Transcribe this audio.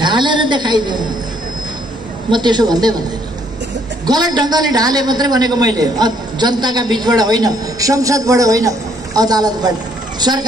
ढालेर देखाइदियो। म त्यसो भन्दै भन्दैन, गलत ढङ्गले ढाले मात्रै भनेको मैले, जनताका बिचबाट होइन, संसदबाट होइन, अदालतबाट। सरकार।